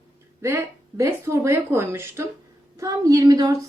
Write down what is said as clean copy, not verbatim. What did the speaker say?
Ve bez torbaya koymuştum. Tam 24